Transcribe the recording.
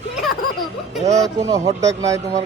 হ্যাঁ, কোনো হটডগ নাই তোমার।